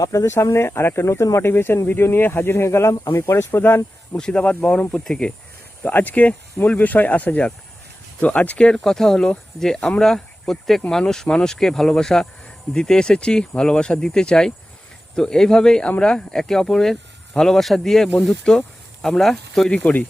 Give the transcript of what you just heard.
আপনাদের সামনে আর একটা নতুন মোটিভেশন ভিডিও নিয়ে হাজির হয়ে গেলাম। আমি পরেশ প্রধান, মুর্শিদাবাদ বহরমপুর থেকে। তো আজকে মূল বিষয় আসা যাক। তো আজকের কথা হলো যে আমরা প্রত্যেক মানুষ মানুষকে ভালোবাসা দিতে এসেছি, ভালোবাসা দিতে চাই। তো এইভাবেই আমরা একে অপরের ভালোবাসা দিয়ে বন্ধুত্ব আমরা তৈরি করি।